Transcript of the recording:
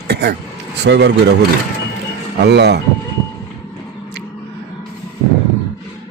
ছয়বার করে পড়ি। আল্লাহ।